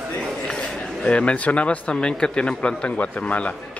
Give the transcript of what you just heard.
Mencionabas también que tienen planta en Guatemala.